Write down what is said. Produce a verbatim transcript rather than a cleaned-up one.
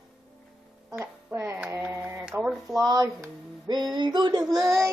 Okay, we're going to fly. We're going to fly.